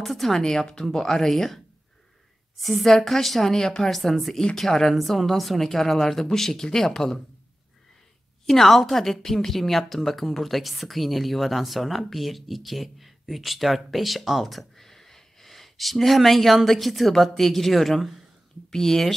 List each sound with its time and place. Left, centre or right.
0.0 s speech: centre
0.4 s speech: centre
2.6 s speech: centre
8.5 s speech: centre